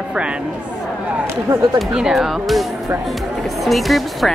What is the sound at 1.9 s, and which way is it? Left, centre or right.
Speech, centre.